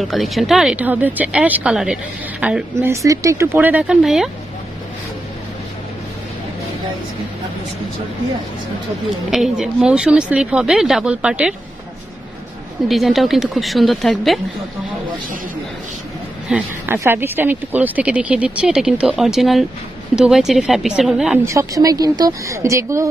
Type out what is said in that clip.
কালেকশনটা। আর এটা হবে হচ্ছে অ্যাশ কালারের। আর স্লিপটা একটু পরে দেখান ভাইয়া। এই যে মৌসুমি স্লিপ হবে, ডাবল পার্টের, ডিজাইনটাও কিন্তু খুব সুন্দর থাকবে। হ্যাঁ, আর ফ্যাব্রিক্সটা আমি একটু ক্লোজ থেকে দেখিয়ে দিচ্ছি। এটা কিন্তু original Dubai cherry ফ্যাব্রিক্সের হবে। আমি সবসময় কিন্তু যেগুলো